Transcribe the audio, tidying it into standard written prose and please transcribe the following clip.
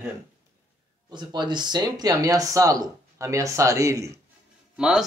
him. Você pode sempre ameaçá-lo, ameaçar ele. Mas